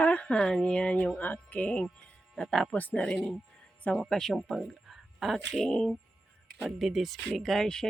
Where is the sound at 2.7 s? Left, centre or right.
Left.